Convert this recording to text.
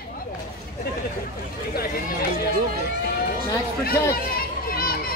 Max protect.